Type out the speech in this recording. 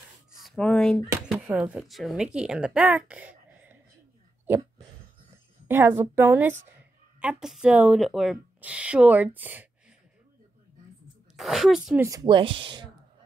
Spine, profile picture of Mickey in the back. Yep. It has a bonus episode or short Christmas wish.